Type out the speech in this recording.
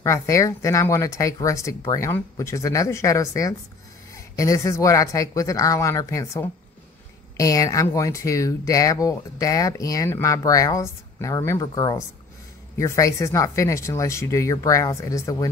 Right there. Then I'm going to take Rustic Brown, which is another ShadowSense. And this is what I take with an eyeliner pencil. And I'm going to dab in my brows. Now remember, girls, your face is not finished unless you do your brows. It is the